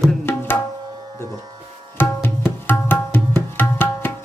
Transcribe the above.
देखो।